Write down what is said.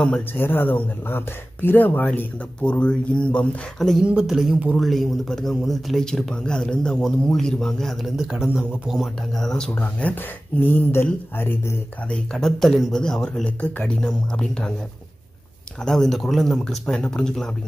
சேராதவங்கெல்லாம் பிற வாளி, அந்த பொருள் இன்பம், அந்த இன்பத்துலையும் பொருள்லையும் வந்து பார்த்திங்கன்னா அவங்க வந்து திளைச்சிருப்பாங்க. அதுலேருந்து அவங்க வந்து மூழ்கிடுவாங்க, அதுலேருந்து கடந்து அவங்க போக மாட்டாங்க. அதை தான் சொல்கிறாங்க, நீந்தல் அரிது, அதை கடத்தல் என்பது அவர்களுக்கு கடினம் அப்படின்றாங்க. அதாவது இந்த குறளை நம்ம கிறிஸ்பா என்ன புரிஞ்சுக்கலாம் அப்படின்னா,